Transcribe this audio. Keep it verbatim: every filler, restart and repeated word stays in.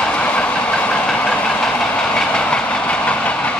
(no speech)